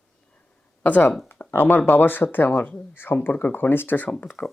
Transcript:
আচ্ছা, আমার বাবার সাথে আমার সম্পর্ক ঘনিষ্ঠ সম্পর্ক।